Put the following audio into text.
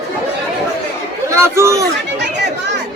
আসুন।